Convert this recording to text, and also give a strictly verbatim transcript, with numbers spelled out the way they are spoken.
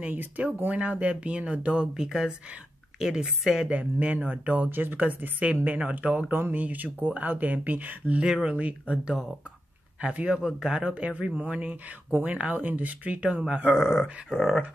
And you're still going out there being a dog because it is said that men are dogs. Just because they say men are dog don't mean you should go out there and be literally a dog. Have you ever got up every morning going out in the street talking about her, her,